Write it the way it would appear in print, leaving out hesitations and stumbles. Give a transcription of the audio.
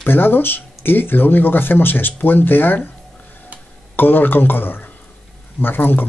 pelados y lo único que hacemos es puentear color con color, marrón con